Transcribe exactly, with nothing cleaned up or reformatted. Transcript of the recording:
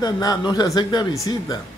Nada, no se acepta visita.